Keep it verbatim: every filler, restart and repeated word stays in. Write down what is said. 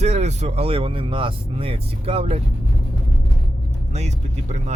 Сервісу, але вони нас не цікавлять на іспиті принаймні.